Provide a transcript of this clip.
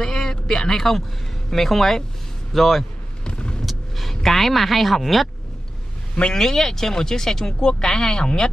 Dễ tiện hay không mình không ấy. Rồi cái mà hay hỏng nhất mình nghĩ ấy, trên một chiếc xe Trung Quốc cái hay hỏng nhất.